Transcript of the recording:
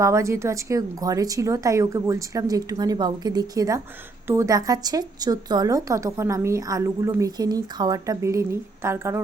বাবা যেহেতু আজকে ঘরে ছিল তাই ওকে বলছিলাম যে একটুখানি বাবুকে দেখিয়ে দাও, তো দেখাচ্ছে। চলো ততক্ষণ আমি আলুগুলো মেখে নিই, খাবারটা বেড়ে নিই, তার কারণ।